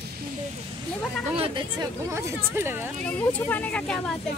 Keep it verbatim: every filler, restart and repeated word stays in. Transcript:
बहुत अच्छा, बहुत अच्छा लगा। मुंह छुपाने का क्या बात है।